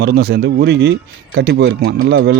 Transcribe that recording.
மருந்தும் சேர்ந்து உருகி கட்டி போயிருக்குமா. நல்லா.